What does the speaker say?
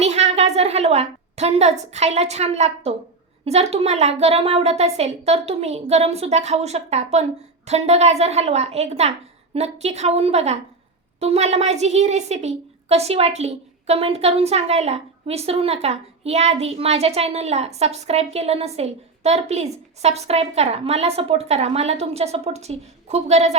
आणि हा गाजर हलवा थंडच खायला छान लागतो. जर तुम्हाला गरम आवडत असेल तर तुम्ही गरमसुद्धा खाऊ शकता, पण थंड गाजर हलवा एकदा नक्की खाऊन बघा. तुम्हाला माझी ही रेसिपी कशी वाटली कमेंट करून सांगायला विसरू नका. याआधी माझ्या चॅनलला सबस्क्राईब केलं नसेल तर प्लीज सबस्क्राईब करा, मला सपोर्ट करा. मला तुमच्या सपोर्टची खूप गरज.